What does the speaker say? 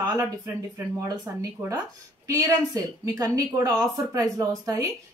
చాలా different different models అన్ని కూడా క్లియరెన్స్ సేల్, మీకు అన్ని కూడా ఆఫర్ ప్రైస్ లో వస్తాయి.